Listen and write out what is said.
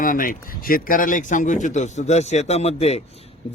नाही. शेतकऱ्याला एक सांगू इच्छितो, जर शेतामध्ये.